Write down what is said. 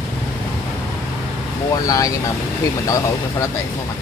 Mua online nhưng mà khi mình đổi thưởng mình phải ra tiệm không à.